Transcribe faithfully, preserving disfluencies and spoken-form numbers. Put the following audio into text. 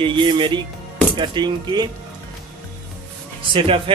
ये मेरी कटिंग की सेटअप है।